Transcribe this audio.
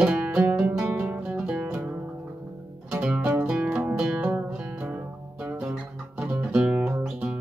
(no speech)